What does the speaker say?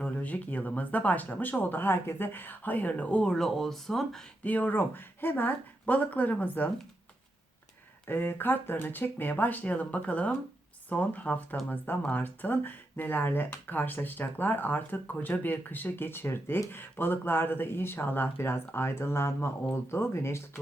Astrolojik yılımız da başlamış oldu. Herkese hayırlı uğurlu olsun diyorum. Hemen balıklarımızın kartlarını çekmeye başlayalım bakalım. Son haftamızda Mart'ın nelerle karşılaşacaklar? Artık koca bir kışı geçirdik. Balıklarda da inşallah biraz aydınlanma oldu. Güneş